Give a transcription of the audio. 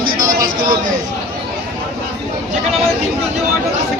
তাদের 5 কিলো। যেখানে আমাদের 3 কেজি ওয়াট আছে।